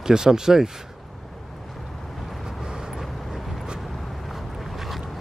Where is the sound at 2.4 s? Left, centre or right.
Centre.